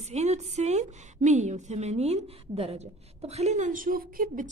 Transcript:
90 و90 180 درجة. طب خلينا نشوف كيف.